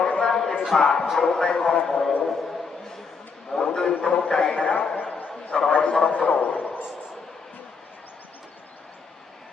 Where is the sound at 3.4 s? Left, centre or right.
Centre.